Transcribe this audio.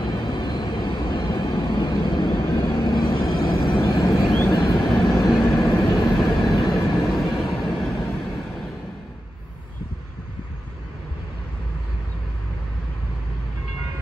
(no speech)